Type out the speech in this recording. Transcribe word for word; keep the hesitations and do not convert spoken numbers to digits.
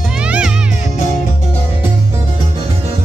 (no speech)